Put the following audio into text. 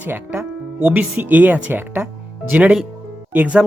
একটা, OBC A আছে একটা, জেনারেল এক্সাম।